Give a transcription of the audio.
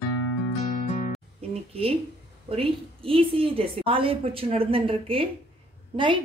இன்னைக்கு ஒரு easy recipe. ஆலய பட்சம் நடந்துருக்கு. நைட்.